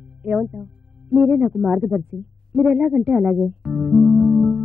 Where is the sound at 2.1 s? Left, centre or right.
Centre.